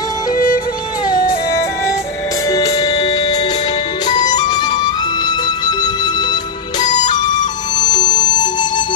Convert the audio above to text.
(no speech)